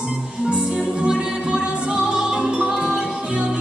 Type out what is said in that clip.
Siento en el corazón magia.